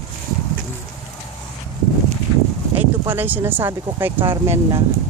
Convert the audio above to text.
Ay, ito pala yung sinasabi ko kay Carmen na.